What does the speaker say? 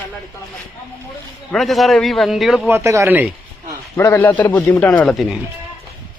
ഇവിടെ വെച്ചാൽ സാറേ, ഈ വണ്ടികൾ പോവാത്ത കാരണേ ഇവിടെ വല്ലാത്തൊരു ബുദ്ധിമുട്ടാണ് വെള്ളത്തിന്.